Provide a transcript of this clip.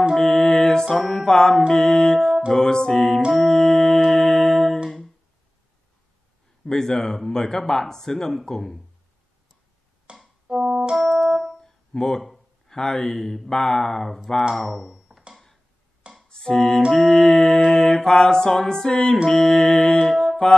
Mi son fa mi do si mi. Bây giờ mời các bạn xướng âm cùng. 1, 2, 3 vào. Si mi fa son si mi fa.